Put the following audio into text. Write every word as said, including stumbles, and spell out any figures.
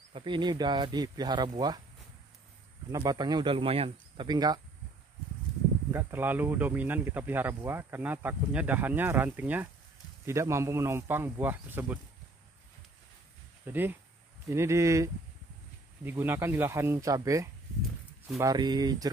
Tapi ini udah dipelihara buah karena batangnya udah lumayan, tapi nggak nggak terlalu dominan kita pelihara buah karena takutnya dahannya, rantingnya tidak mampu menopang buah tersebut. Jadi ini di, digunakan di lahan cabai sembari jeruk.